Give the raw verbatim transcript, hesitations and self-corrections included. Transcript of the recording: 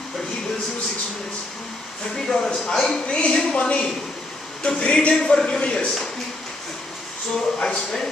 But he bills you six minutes. Thirty dollars. I pay him money to greet him for New Year's. So I spend.